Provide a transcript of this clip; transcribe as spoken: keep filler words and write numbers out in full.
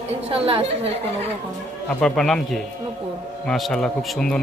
ইনশাল্লাহ আছি ভাই কোনো রকম। আপনার আপনার নাম কি? নুপুর। মাশাআল্লাহ, খুব সুন্দর।